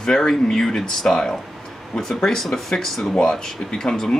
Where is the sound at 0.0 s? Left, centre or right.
Centre.